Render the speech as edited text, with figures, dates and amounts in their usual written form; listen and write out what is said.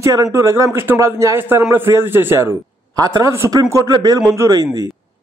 రఘురామకృష్ణంరాజు న్యాయస్థానంలో ఫిర్యాదు చేశారు. ఆ తర్వాత సుప్రీంకోర్టులో బెయిల్ మంజూరైంది.